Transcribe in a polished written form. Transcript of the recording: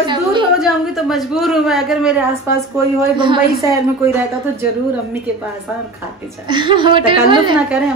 दूर हो जाऊंगी तो मजबूर हूँ मैं, अगर मेरे आसपास कोई हो, बम्बई शहर में कोई रहता तो जरूर अम्मी के पास और खा के जाए। तकल्लुफ ना करें।